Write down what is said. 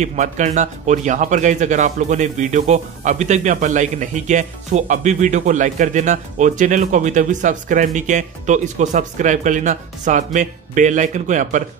मत करना। और यहाँ पर गाइज अगर आप लोगों ने वीडियो को अभी तक भी यहाँ पर लाइक नहीं किया है सो अभी वीडियो को लाइक कर देना और चैनल को अभी तक भी सब्सक्राइब नहीं किया है तो इसको सब्सक्राइब कर लेना, साथ में बेल आइकन को यहाँ पर।